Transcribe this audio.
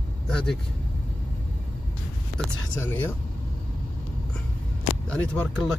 هذيك التحتانيه، يعني تبارك الله.